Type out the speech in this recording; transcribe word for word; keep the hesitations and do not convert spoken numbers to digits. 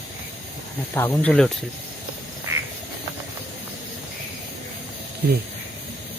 এখানে একটা আগুন জ্বলে উঠছিল। কি রে?